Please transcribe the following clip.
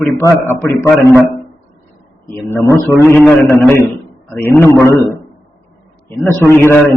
இப்படிப்பார் அப்படிப்பார் என்பார். என்னமோ சொல்லுகின்றார் என்ற நிலையில் அதை எண்ணும் பொழுது என்ன சொல்கிறார்?